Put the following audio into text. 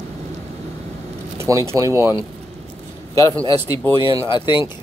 2021. Got it from SD Bullion. I think